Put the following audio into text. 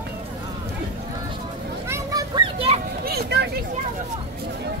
哎，那快点，那都是项目。